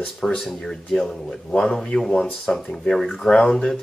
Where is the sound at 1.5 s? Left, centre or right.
Left.